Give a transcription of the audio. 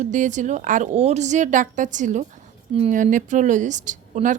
দিয়েছিল। আর ওর যে ডাক্তার ছিল নেফ্রোলজিস্ট, ওনার।